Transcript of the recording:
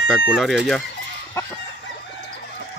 Espectacular y allá.